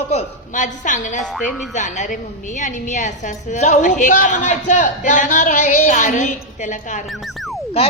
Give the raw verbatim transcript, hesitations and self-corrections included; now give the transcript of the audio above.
नकोस. माझं सांगणं असते, मी जाणार आहे मम्मी आणि मी असं असं हे जाऊ का काम आहे. म्हणायचं? त्याला जाणार आहे आणि- कारण त्याला कारण असते. काय?